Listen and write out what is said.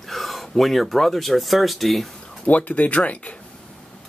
When your brothers are thirsty, what do they drink?